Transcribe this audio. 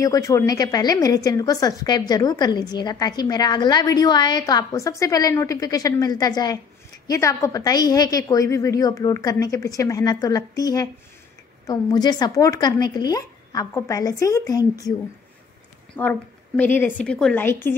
Video को छोड़ने के पहले मेरे चैनल को सब्सक्राइब ज़रूर कर लीजिएगा ताकि मेरा अगला वीडियो आए तो आपको सबसे पहले नोटिफिकेशन मिलता जाए। ये तो आपको पता ही है कि कोई भी वीडियो अपलोड करने के पीछे मेहनत तो लगती है, तो मुझे सपोर्ट करने के लिए आपको पहले से ही thank you. और मेरी रेसिपी को लाइक कीजिए।